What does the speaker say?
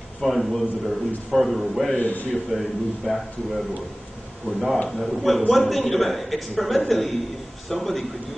find ones that are at least farther away and see if they move back to it or not. And that would give us an Well, one thing, idea. Experimentally, if somebody could do